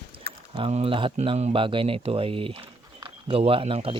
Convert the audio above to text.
Ang lahat ng bagay na ito ay gawa ng kalikasan.